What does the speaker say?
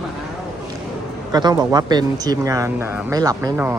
ก็ต้องบอกว่าเป็นทีมงานไม่หลับไม่นอน